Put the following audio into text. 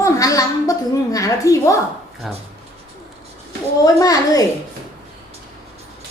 อนหันหลังบ่ถึง5 นาทีบ่ ครับ โอ้ยมาเลย